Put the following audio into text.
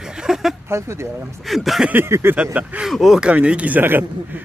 台風でやられました。台風だった。狼の息じゃなかった。